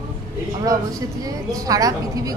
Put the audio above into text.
আমরা অবশ্যই যে সারা পৃথিবী।